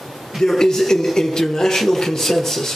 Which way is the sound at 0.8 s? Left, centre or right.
Centre.